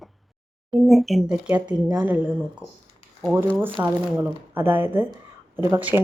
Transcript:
പിന്നെ എന്തൊക്കെയാണ് തിന്നാനുള്ളത് നോക്കും. ഓരോ സാധനങ്ങളും, അതായത് ഒരു പക്ഷേ.